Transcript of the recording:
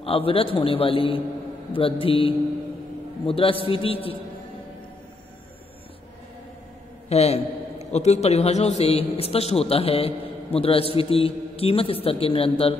अविरत होने वाली वृद्धि मुद्रास्फीति की है। उपयुक्त परिभाषाओं से स्पष्ट होता है, मुद्रास्फीति कीमत स्तर के निरंतर।